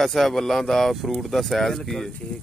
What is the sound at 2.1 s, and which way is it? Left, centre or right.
Speech, centre.